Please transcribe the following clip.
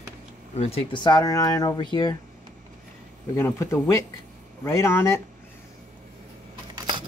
I'm going to take the soldering iron over here. We're going to put the wick right on it.